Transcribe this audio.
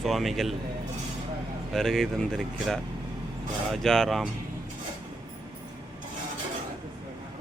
சுவாமிகள் வருகை தந்திருக்கிறார். ராஜாராம்.